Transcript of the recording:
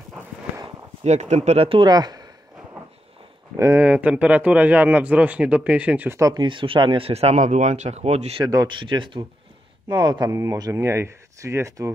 Jak temperatura ziarna wzrośnie do 50 stopni, suszarnia się sama wyłącza, chłodzi się do 30, no tam może mniej, 30,